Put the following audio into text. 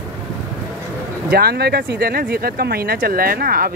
जानवर का सीज़न है, ज़ीक़त का महीना चल रहा है ना, अब।